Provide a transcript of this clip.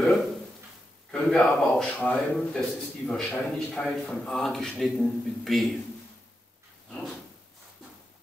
Können wir aber auch schreiben, das ist die Wahrscheinlichkeit von A geschnitten mit B.